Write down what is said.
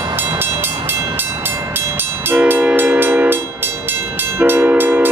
(no speech)